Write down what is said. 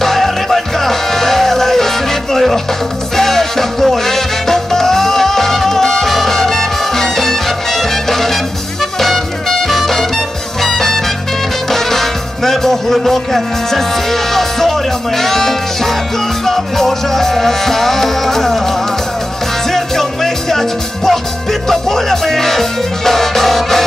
Моя рибонька, милою срібною, стелиться в полі туман. Небо глибоке засіяно зорями, що то за Божа краса. Зірки он михтять під тополями.